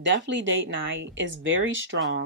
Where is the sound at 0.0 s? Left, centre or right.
Right.